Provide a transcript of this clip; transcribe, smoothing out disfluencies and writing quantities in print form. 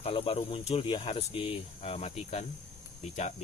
Kalau baru muncul dia harus dimatikan,